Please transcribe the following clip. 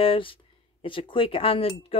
It's a quick on-the-go